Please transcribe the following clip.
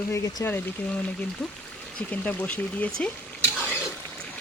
হয়ে গেছে। আর এদিকে উনুনে কিন্তু চিকেনটা বসিয়ে দিয়েছি।